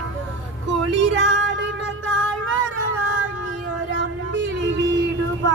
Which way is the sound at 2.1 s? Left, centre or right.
Right.